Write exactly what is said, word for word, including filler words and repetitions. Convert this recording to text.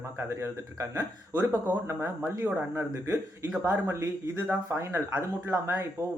கதறி அழுதுட்டு இருக்காங்க. ஒரு பக்கம் நம்ம மல்லியோட அண்ணன் இருந்துட்டு, இங்க பாரு மல்லி, இதுதான் ஃபைனல். அது மட்டும் இல்லாம இப்போ.